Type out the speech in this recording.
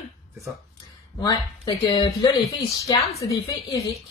C'est ça. Ouais. Fait que, puis là, les filles, ils se chicanent, c'est des filles Eric.